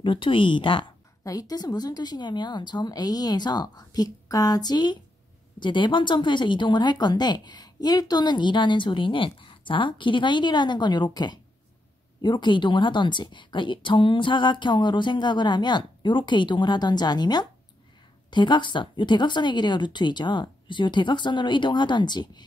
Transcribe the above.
루트 2이다. 자, 이 뜻은 무슨 뜻이냐면 점 A에서 B까지 이제 네 번 점프해서 이동을 할 건데 1 또는 2라는 소리는, 자, 길이가 1이라는 건 요렇게 이동을 하던지, 그러니까 정사각형으로 생각을 하면 요렇게 이동을 하던지 아니면 대각선, 요 대각선의 길이가 루트 2죠. 그래서 요 대각선으로 이동하던지.